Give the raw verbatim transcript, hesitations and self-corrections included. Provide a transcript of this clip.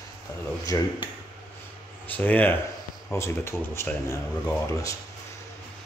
That little joke. So yeah, obviously the tools will stay in there regardless.